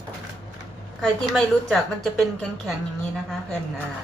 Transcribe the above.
ใครที่ไม่รู้จักมันจะเป็นแข็งๆอย่างนี้นะคะ แผ่น